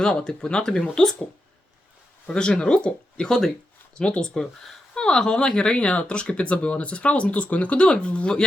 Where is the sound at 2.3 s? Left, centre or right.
Left.